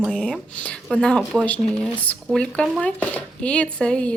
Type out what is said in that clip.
Вона обожнює з кульками, і це її.